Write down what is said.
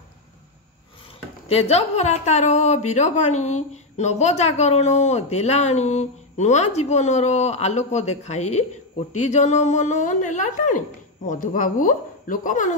ତେଜଭରା ତାର ବୀରବାଣୀ ନବଜାଗରଣ ଦେଲା ଆଣି, ନୂଆ ଜୀବନର ଆଲୋକ ଦେଖାଇ କୋଟି ଜନମନ ନେଲା ଟାଣି। ମଧୁବାବୁ ଲୋକମାନଙ୍କ।